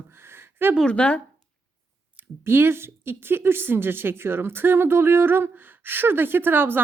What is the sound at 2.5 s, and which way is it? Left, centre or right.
A woman's voice, right.